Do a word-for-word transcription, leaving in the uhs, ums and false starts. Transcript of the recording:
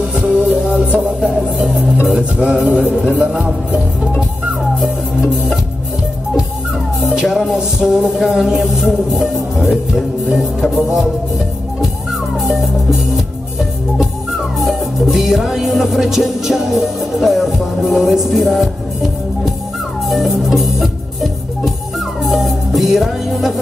Il sole alzò la testa tra le spalle della notte. C'erano solo cani e fumo e tende capovolte. Tirai una freccia in cielo per farlo respirare. Tirai una